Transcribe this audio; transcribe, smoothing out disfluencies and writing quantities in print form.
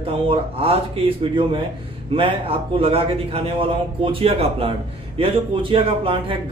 हूं और आज के इस वीडियो में मैं आपको लगा के दिखाने वाला हूं कोचिया का प्लांट। यह जो कोचिया का प्लांट है